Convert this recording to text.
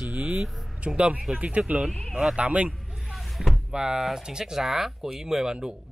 Trí trung tâm với kích thước lớn, nó là 8 inch. Và chính sách giá của i10 bản đủ.